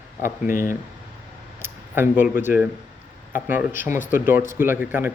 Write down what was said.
আমি বলবো যে আপনার সমস্ত ডটসগুলোকে কানেক্ট।